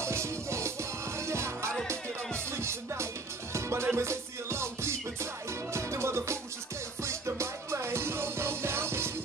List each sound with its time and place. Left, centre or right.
0.0 s music: right